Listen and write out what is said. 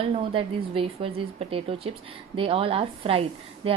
Know that these wafers, these potato chips, they all are fried. They are